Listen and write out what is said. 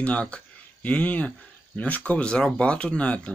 Рынок и немножко зарабатывают на этом.